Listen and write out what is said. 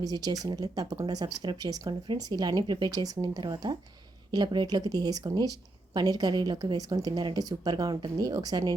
Visit చేసినట్లయితే తప్పకుండా subscribe చేసుకోండి ఫ్రెండ్స్. ఇలా అన్నీ ప్రిపేర్ చేసుకున్న తర్వాత ఇలా ప్లేట్లోకి తీసేసుకొని పన్నీర్ కర్రీలోకి వేసుకొని తిన్నారంటే సూపర్గా ఉంటుంది. ఒకసారి నేను